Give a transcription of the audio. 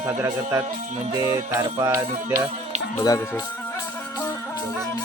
साजरा करतात, म्हणजे तारपा नृत्य. बघा कसे.